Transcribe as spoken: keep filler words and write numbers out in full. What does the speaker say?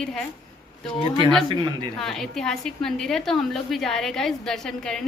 है। तो हम लोग ऐतिहासिक मंदिर है। हाँ, ऐतिहासिक मंदिर है। तो हम लोग भी जा रहे हैं गाइस दर्शन करने।